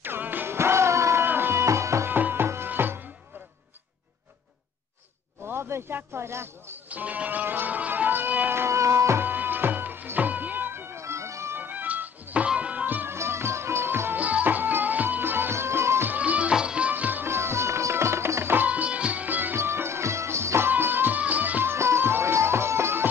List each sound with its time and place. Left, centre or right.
0.0 s music: right
2.0 s music: right
5.5 s a sound: right
6.9 s music: right
9.2 s music: right
11.5 s music: right
13.1 s music: right
16.1 s music: centre
16.9 s music: right
18.7 s music: centre
19.5 s music: right
21.7 s music: right